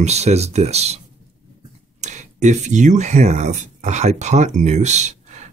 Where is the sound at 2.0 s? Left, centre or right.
Right.